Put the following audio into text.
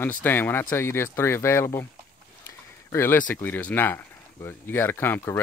Understand, when I tell you there's 3 available, realistically there's not, but you got to come correct.